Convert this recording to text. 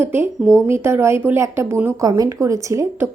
মৌমিতা রয় বলে একটা বুনু কমেন্ট করেছিলে, তো।